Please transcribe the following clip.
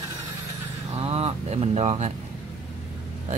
Đó, để mình đo coi.